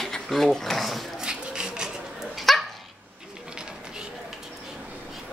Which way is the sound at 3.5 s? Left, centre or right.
Centre.